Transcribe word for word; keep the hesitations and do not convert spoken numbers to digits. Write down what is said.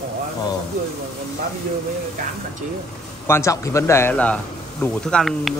Ờ. Còn bát bia với cám hạn chế. Quan trọng cái vấn đề là đủ thức ăn.